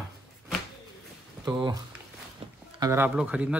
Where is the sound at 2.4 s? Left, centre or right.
Centre.